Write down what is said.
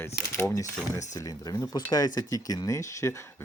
Повністю вниз циліндра. Він опускається тільки нижче.